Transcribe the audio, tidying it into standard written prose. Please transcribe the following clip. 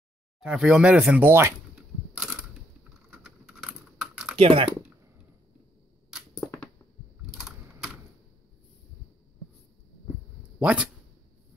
Time for your medicine, boy. Get in there. What?